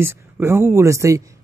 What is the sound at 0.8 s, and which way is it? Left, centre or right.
Speech, right.